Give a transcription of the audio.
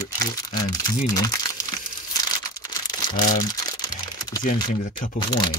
Ritual and communion is the only thing with a cup of wine.